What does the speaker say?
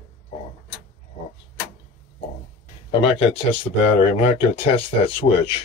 On, off, on. I'm not going to test the battery. I'm not going to test that switch.